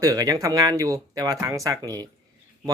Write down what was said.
เตอร์ก็ยังทำงานอยู่ แต่ว่าถังซักนี่